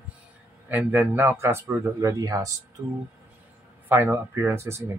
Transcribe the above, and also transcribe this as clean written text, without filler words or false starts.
And then now Casper Ruud already has two final appearances in a